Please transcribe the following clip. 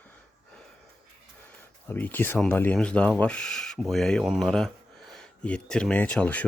Tabii iki sandalyemiz daha var. Boyayı onlara yettirmeye çalışıyoruz.